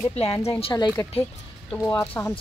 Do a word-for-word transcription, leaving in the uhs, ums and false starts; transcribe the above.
Plan हैं इंशाल्लाह इकट्ठे, तो वो आप हम।